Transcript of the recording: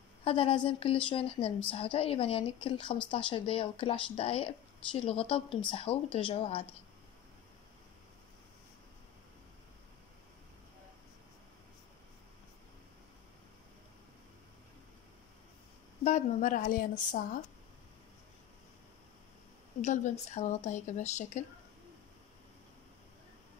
هذا لازم كل شوي نحن نمسحه، تقريبا يعني كل 15 دقيقة أو كل 10 دقايق بتشيلوا الغطا وبتمسحوه وبترجعوه عادي. بعد ما مر عليها نص ساعة بضل بمسح الغطا هيك بهالشكل.